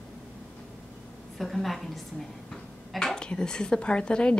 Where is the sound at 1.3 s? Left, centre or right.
Centre.